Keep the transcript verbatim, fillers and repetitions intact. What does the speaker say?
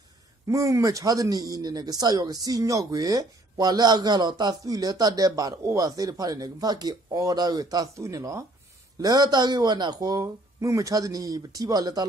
မှုမချဒနီနေနေကဆယောကစီညောကွေပွာလဲအကလောတာသွီလေတတဲ့ဘာအိုဘာစေဖာနေကဖကီအော်ဒါဝတာသွီနေလောလဲတာကေဝနာခိုမှုမချဒနီပတိပါလေတ။